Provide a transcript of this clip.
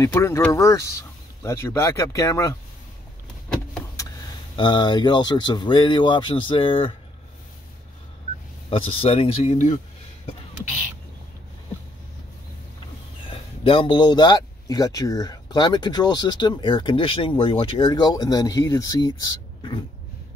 You put it into reverse, that's your backup camera. You get all sorts of radio options there. Lots of settings you can do. Down below that, you got your climate control system, air conditioning, where you want your air to go, and then heated seats.